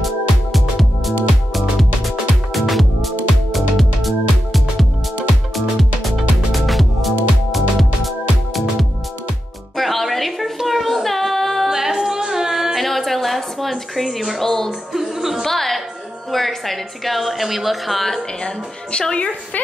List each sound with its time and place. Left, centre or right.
0.0 s music: centre
9.8 s music: centre
10.6 s child singing: centre
11.7 s a sound: centre
14.9 s music: centre
15.4 s music: centre
16.3 s a woman's voice: centre
18.4 s a woman's voice: left